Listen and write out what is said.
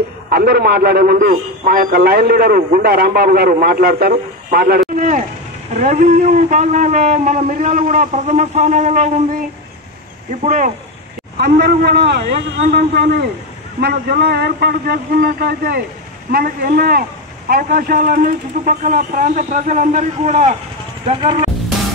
అందరూ మాట్లాడే ముందు మా యొక్క లైన్ లీడరు గుండా రాంబాబు గారు మాట్లాడతారు. రెవెన్యూ విభాగంలో మన మిర్యాలగూడ ప్రథమ స్థానంలో ఉంది. ఇప్పుడు అందరూ కూడా ఏకకంఠంతో మన జిల్లా ఏర్పాటు చేసుకున్నట్లయితే మనకి ఎన్నో అవకాశాలన్నీ చుట్టుపక్కల ప్రాంత ప్రజలందరికీ కూడా దగ్గరలో.